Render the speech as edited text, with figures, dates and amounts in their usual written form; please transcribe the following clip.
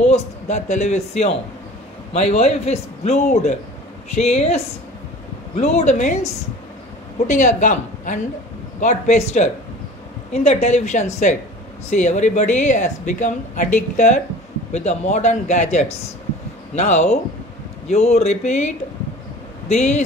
Poste de télévision. My wife is glued. She is glued means putting a gum and got pasted in the television set. See, everybody has become addicted with the modern gadgets. Now you repeat these.